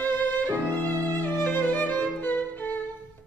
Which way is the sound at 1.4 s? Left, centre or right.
Left.